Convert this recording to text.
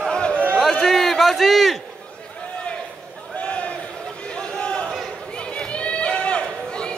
Vas-y, vas-y.